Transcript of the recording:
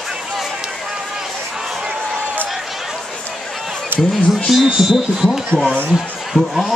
Fans, make sure you support the Cloth Barn for all.